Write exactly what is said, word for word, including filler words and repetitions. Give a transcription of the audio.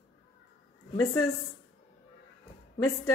Missus, Mister.